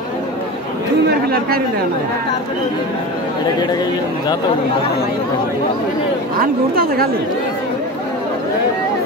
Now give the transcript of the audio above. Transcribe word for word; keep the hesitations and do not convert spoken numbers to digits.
দুই মার বিলার খাইরে না। এটাকে এটাকে যাতো আন ঘুরতাছে খালি।